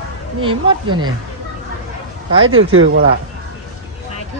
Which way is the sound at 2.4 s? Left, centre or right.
Right.